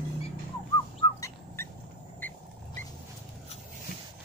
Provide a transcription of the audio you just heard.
(no speech)